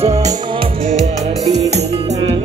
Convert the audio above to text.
Gió mùa đi cùng tháng.